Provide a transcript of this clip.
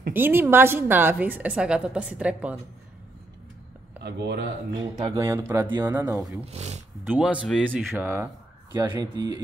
Inimagináveis, essa gata tá se trepando. Agora não tá ganhando pra Diana não, viu? Duas vezes já que a gente...